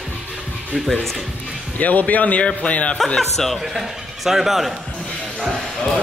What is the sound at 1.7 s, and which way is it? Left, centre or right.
Speech, left.